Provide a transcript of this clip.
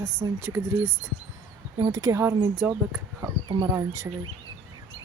Красунчик дрізд. У нього такий гарний дзьобик помаранчевий.